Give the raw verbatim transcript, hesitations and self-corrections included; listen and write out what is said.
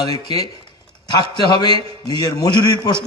আমাদেরকে থাকতে হবে, নিজের মজুরির প্রশ্ন।